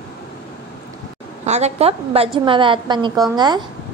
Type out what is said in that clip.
அரை கப் பஜ்ஜி மாவு ஆட் பண்ணிக்கோங்க.